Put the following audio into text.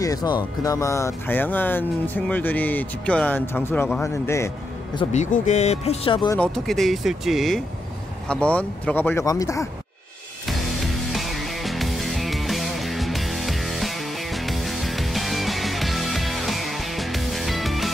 에서 그나마 다양한 생물들이 집결한 장소라고 하는데, 그래서 미국의 pet shop은 어떻게 되어 있을지 한번 들어가 보려고 합니다.